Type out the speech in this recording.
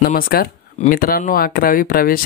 नमस्कार मित्रांनो, 11वी प्रवेश.